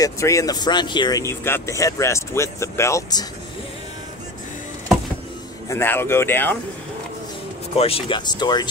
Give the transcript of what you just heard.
Get three in the front here, and you've got the headrest with the belt, and that'll go down. Of course, you've got storage.